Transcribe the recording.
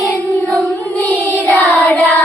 എന്നും നീരാടാ.